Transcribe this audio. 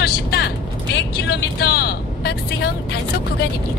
식당 100km. 박스형 단속 구간입니다.